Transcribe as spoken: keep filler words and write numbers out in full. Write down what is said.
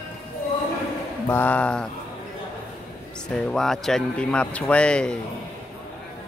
បាទសេវាចេញពីម៉ាប់ឆ្វេង។